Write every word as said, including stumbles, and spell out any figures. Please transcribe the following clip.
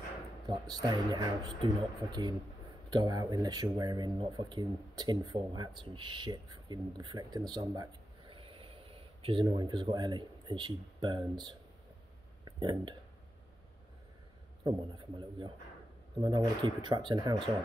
Like, stay in your house, do not fucking go out unless you're wearing like fucking tinfoil hats and shit, fucking reflecting the sun back. Which is annoying because I've got Ellie and she burns. And I don't want that for my little girl. And I don't want to keep her trapped in the house either.